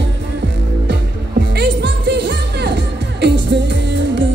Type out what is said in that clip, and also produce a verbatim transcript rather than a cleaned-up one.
Ich brauch die Hände. Ich will.